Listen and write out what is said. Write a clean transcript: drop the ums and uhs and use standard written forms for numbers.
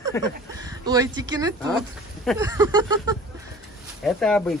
Ой, тільки не тут. Это обычно.